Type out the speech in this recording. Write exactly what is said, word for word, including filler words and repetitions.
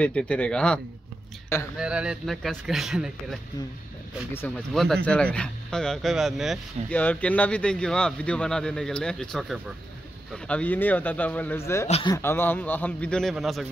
देते रहेगा। हाँ। मेरा लिए इतना कष्ट कर देने के लिए thank you so much, बहुत अच्छा लग रहा है। हाँ, कोई बात नहीं। और केन्ना भी thank you, हाँ, वीडियो बना देने के लिए। It's okay, bro. अब ये नहीं होता था बोलने से हम हम हम वीडियो नहीं बना सकते।